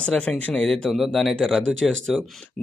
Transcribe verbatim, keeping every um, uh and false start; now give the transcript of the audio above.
ఆసరా pension ఏదైతే ఉందో దాన్ని అయితే రద్దు చేస్తూ.